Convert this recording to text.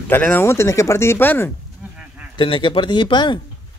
Dale, Naúm, tenés que participar. Tenés que participar.